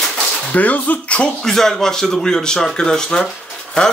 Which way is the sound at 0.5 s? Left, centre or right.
Left.